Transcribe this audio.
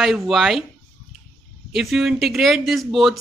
by y. If you integrate this both